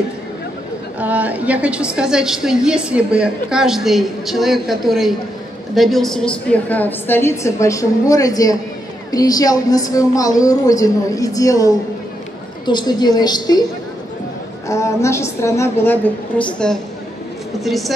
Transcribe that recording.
Я хочу сказать, что если бы каждый человек, который добился успеха в столице, в большом городе, приезжал на свою малую родину и делал то, что делаешь ты, наша страна была бы просто потрясающей.